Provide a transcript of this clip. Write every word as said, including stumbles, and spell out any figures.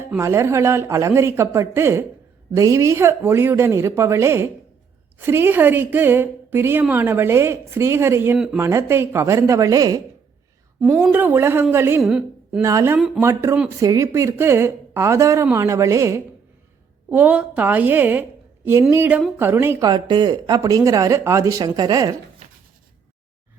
மலர்களால் அலங்கரிக்கப்பட்டு தெய்வீக ஒளியுடன் இருப்பவளே, ஸ்ரீஹரிக்கு பிரியமானவளே, ஸ்ரீஹரியின் மனத்தை கவர்ந்தவளே, மூன்று உலகங்களின் நலம் மற்றும் செழிப்பிற்கு ஆதாரமானவளே, ஓ தாயே, என்னிடம் கருணை காட்டு அப்படிங்கிறாரு ஆதிசங்கரர்.